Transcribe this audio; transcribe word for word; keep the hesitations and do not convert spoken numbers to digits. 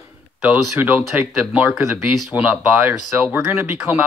Those who don't take the mark of the beast will not buy or sell. We're gonna become